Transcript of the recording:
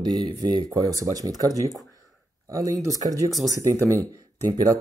Poder ver qual é o seu batimento cardíaco. Além dos cardíacos, você tem também temperatura.